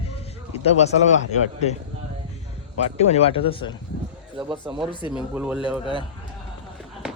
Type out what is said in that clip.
इथं बसायला भारी वाटते, वाटते म्हणजे वाटत असेल. जबर समोर स्विमिंग पूल बोलल्यावर काय.